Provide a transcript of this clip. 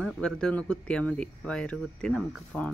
വെറുതെ ഒന്ന് കുത്തിയാൽ മതി. വയറ് കുത്തി നമുക്ക് ഫോൺ.